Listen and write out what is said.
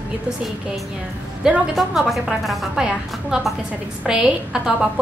Gitu sih kayaknya. Dan waktu itu aku nggak pakai primer apa-apa ya, aku nggak pakai setting spray atau apapun.